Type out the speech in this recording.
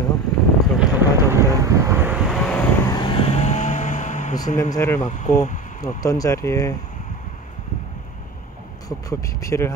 그렇다고 하던데 무슨 냄새를 맡고 어떤 자리에 푸푸 피피를.